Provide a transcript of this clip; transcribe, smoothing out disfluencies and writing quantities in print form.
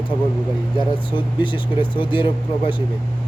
কথা বলবো ভাই, যারা বিশেষ করে সৌদি আরব প্রবাসী ভাই।